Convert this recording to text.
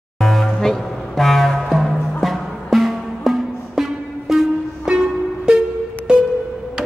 はい。